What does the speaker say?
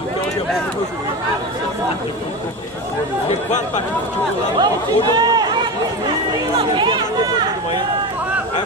Que hoje é bom pro meu joelho. Tem quatro partidas de futebol lá no hoje eu de manhã. Aí.